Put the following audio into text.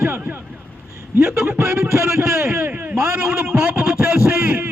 ఎందుకు ప్రేమించాడంటే మానవుడు పాపము చేసి